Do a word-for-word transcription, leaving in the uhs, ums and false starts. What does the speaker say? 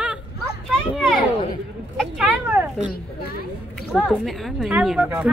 Của tôi mẹ mà nhỉ.